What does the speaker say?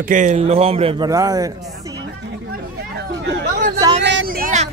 Que los hombres, ¿verdad? Sí. Son mentiras.